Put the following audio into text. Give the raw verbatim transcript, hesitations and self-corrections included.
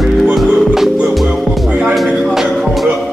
Well, well, well, well, well, man, that nigga got caught up.